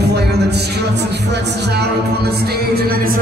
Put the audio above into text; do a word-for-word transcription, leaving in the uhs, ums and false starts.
Player that struts and frets is out upon the stage, and then he's